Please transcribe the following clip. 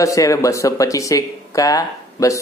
આવશે હવે 225 એકા.